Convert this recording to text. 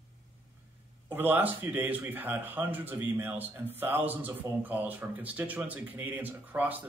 Over the last few days, we've had hundreds of emails and thousands of phone calls from constituents and Canadians across the